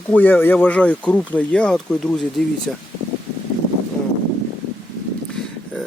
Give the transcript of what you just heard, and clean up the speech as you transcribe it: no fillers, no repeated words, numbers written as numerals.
Я вважаю крупною ягодкою, друзі, дивіться.